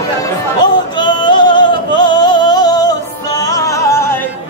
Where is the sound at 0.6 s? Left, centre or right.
Centre.